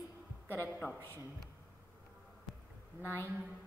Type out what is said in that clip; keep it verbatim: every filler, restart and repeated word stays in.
Correct option. Nine.